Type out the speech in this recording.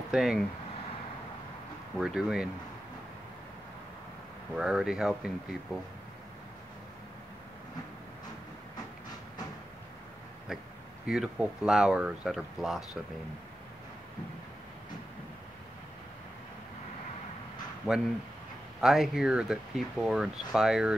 Thing we're doing. We're already helping people. Like beautiful flowers that are blossoming. When I hear that people are inspired